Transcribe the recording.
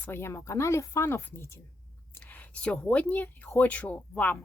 Своєму каналі Fun of Knitting. Сьогодні хочу вам